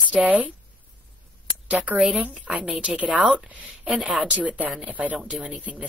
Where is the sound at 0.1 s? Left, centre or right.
Right.